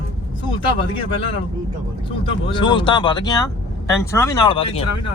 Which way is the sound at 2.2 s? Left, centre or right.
Centre.